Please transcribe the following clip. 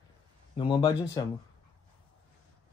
Nu mă bagi în seamă.